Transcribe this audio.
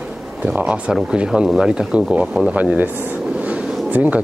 では朝6時半の成田空港はこんな感じです。前回。